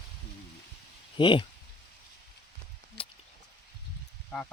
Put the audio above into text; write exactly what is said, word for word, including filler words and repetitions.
हे.